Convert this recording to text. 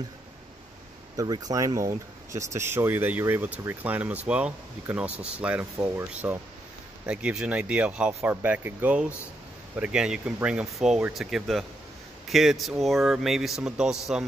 The recline mode, just to show you that you're able to recline them as well. You can also slide them forward. So that gives you an idea of how far back it goes. But again, you can bring them forward to give the kids or maybe some adults some